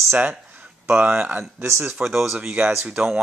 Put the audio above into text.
Set, but this is for those of you guys who don't